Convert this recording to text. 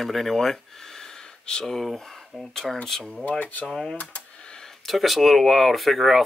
But anyway, so we'll turn some lights on. Took us a little while to figure out